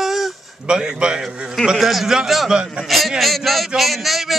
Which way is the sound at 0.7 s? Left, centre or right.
Right.